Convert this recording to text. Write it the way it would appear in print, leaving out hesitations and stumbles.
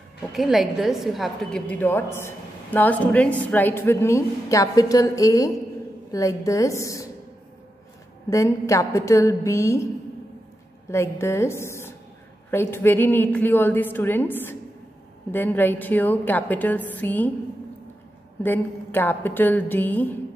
Okay, like this you have to give the dots. Now students, write with me capital A like this, then capital B like this. Write very neatly all the students. Then write here capital C, then capital D.